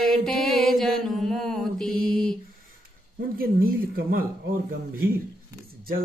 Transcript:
बैठे जनु मोती। उनके नील कमल और गंभीर जल।